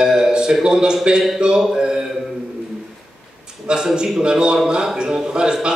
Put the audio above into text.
Secondo aspetto, va sancita una norma, bisogna trovare spazio.